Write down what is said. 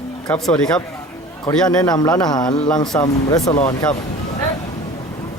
ครับ สวัสดีครับ ขออนุญาตแนะนำร้านอาหารลังซัมรีสอร์ทครับ